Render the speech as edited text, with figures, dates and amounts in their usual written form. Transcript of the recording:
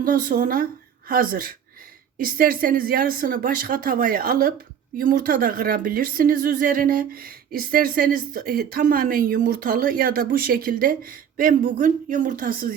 Ondan sonra hazır. İsterseniz yarısını başka tavaya alıp yumurta da kırabilirsiniz üzerine. İsterseniz tamamen yumurtalı ya da bu şekilde, ben bugün yumurtasız.